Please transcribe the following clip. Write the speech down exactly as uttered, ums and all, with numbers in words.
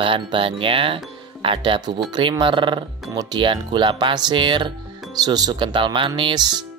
Bahan-bahannya ada bubuk creamer, kemudian gula pasir, susu kental manis,